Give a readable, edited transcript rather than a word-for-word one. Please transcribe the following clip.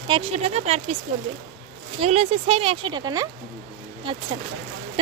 100 টাকা per piece পড়বে। এগুলো হচ্ছে সেম 100 টাকা না? আচ্ছা।